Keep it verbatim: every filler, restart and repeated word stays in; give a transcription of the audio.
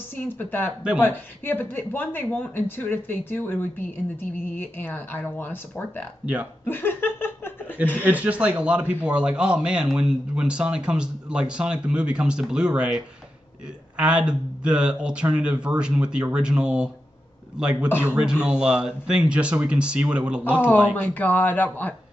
Scenes, but that, but They won't. Yeah, but they, one, they won't, and two, if they do, it would be in the D V D, and I don't wanna support that. Yeah. It's, it's just like a lot of people are like, oh man, when, when Sonic comes, like Sonic the movie comes to Blu-ray, add the alternative version with the original, like with the original uh, thing, just so we can see what it would have looked like. Oh my god. I, I,